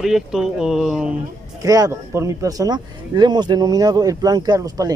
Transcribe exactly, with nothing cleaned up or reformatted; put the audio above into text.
Proyecto um, creado por mi persona, le hemos denominado el Plan Carlos Palenque.